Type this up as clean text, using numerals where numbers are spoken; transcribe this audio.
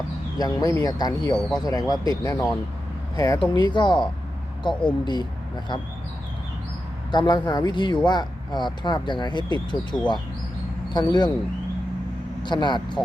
ยังไม่มีอาการเหี่ยวก็แสดงว่าติดแน่นอน แผลตรงนี้ก็อมดีนะครับ กำลังหาวิธีอยู่ว่าทาบยังไงให้ติดชัวร์ๆทั้งเรื่อง ขนาดของ